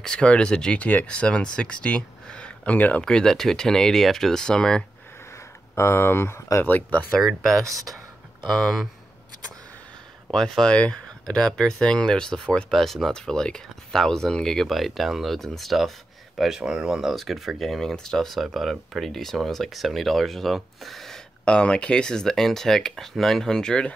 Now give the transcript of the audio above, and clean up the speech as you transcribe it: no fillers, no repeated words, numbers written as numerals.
Next card is a GTX 760. I'm gonna upgrade that to a 1080 after the summer. I have like the third best Wi-Fi adapter thing. There's the fourth best, and that's for like 1,000 gigabyte downloads and stuff. But I just wanted one that was good for gaming and stuff, so I bought a pretty decent one. It was like $70 or so. My case is the Antec 900.